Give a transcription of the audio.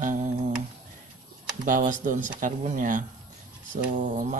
Ang bawas doon sa carbon niya. So,